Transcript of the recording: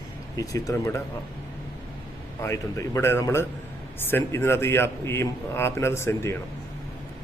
ഈ ചിത്രം ഇവിടെ ആയിട്ടുണ്ട്. ഇവിടെ നമ്മൾ ഇതിനകത്ത് ഈ ആപ്പിനകത്ത് സെൻഡ് ചെയ്യണം.